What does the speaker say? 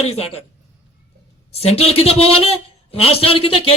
Service ఆట. Central కింద పోవాలి, రాష్ట్రానికి కింద.